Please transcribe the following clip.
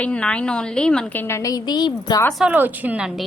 9 only. మనకి ఏంటంటే ఇది బ్రాసోలో వచ్చిందండి.